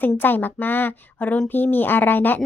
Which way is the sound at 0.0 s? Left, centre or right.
Left.